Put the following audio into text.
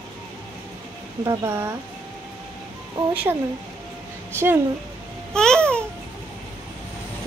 বাবা, ও শোনো শোনো।